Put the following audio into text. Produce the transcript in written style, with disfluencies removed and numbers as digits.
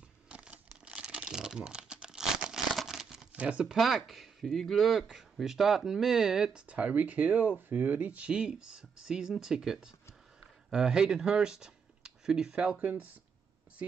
Starten wir. Erste Pack, viel Glück. Wir starten mit Tyreek Hill für die Chiefs, Season Ticket. Hayden Hurst für die Falcons.